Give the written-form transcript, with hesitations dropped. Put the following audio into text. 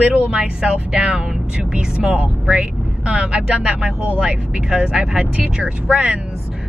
Whittle myself down to be small, right? I've done that my whole life because I've had teachers, friends,